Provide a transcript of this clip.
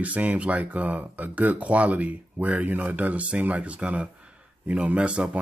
Seems like a good quality where, you know, it doesn't seem like it's gonna, you know, mess up on.